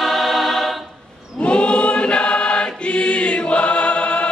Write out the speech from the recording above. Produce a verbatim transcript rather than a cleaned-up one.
Munakiwa.